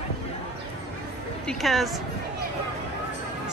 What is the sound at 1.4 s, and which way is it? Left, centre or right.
Speech, centre.